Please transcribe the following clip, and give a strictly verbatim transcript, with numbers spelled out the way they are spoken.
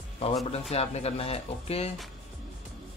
Power button से आपने करना है ओके।